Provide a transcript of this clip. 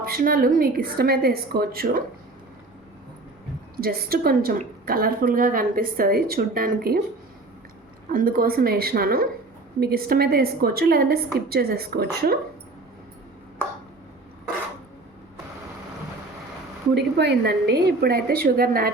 Optional, మీకు ఇష్టమైతే వేసుకోవచ్చు. జస్ట్ కొంచెం కలర్ఫుల్గా కనిపిస్తుంది చూడ్డానికి, అందుకోసం వేసినాను. మీకు ఇష్టమైతే వేసుకోవచ్చు, లేదంటే స్కిప్ చేసేసుకోవచ్చు. ఉడికిపోయిందండి. ఇప్పుడైతే షుగర్ని యాడ్